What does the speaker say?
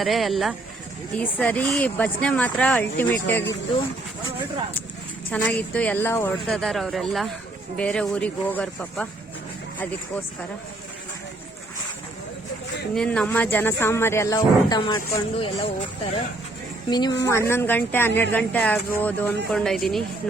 ಎಲ್ಲ. ಈ ಸರಿ ಭಜನೆ ಮಾತ್ರ ಅಲ್ಟಿಮೇಟ್ ಆಗಿತ್ತು, ಚೆನ್ನಾಗಿತ್ತು. ಎಲ್ಲ ಹೊರಟದಾರ ಅವರೆಲ್ಲ, ಬೇರೆ ಊರಿಗೆ ಹೋಗೋರ್ ಪಾಪ, ಅದಕ್ಕೋಸ್ಕರ. ಇನ್ನೇನು ನಮ್ಮ ಜನಸಾಮಾನ್ಯ ಎಲ್ಲ ಊಟ ಮಾಡ್ಕೊಂಡು ಎಲ್ಲ ಹೋಗ್ತಾರೆ. ಮಿನಿಮಮ್ 11 ಗಂಟೆ 12 ಗಂಟೆ ಆಗ್ಬೋದು ಅಂದ್ಕೊಂಡಿದ್ದೀನಿ.